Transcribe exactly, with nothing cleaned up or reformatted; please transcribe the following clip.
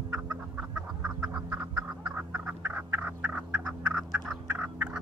(no speech)